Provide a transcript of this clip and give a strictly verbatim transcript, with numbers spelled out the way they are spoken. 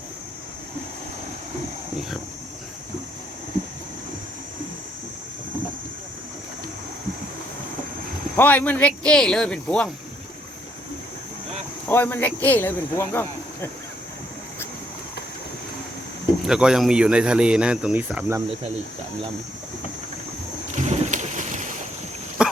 นี่ครับ ห้อยมันเร็กเก้เลยเป็นพวง ห้อยมันเร็กเก้เลยเป็นพวงก็ แล้วก็ยังมีอยู่ในทะเลนะ ตรงนี้สามลำในทะเลอีกสามลำ